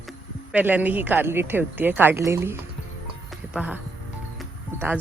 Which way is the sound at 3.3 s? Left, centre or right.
Centre.